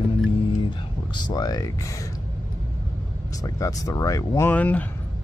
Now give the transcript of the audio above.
Gonna need, looks like that's the right one.